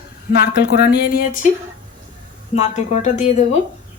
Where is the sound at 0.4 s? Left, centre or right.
Left.